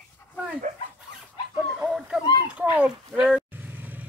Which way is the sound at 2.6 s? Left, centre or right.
Centre.